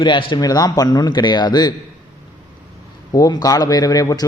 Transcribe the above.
அஷ்டமியில் தான் பண்ணணும்னு கிடையாது. ஓம் காலபைரவரே போற்றி.